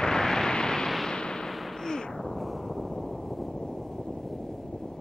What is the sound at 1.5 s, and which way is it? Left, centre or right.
Gunshot, centre.